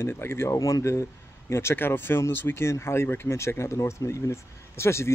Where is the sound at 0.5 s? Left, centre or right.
Left.